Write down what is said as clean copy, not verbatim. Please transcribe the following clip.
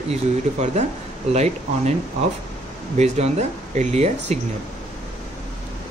Is used for the light on and off based on the LDR signal.